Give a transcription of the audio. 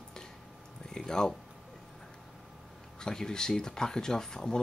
There you go. Looks like you received a package of one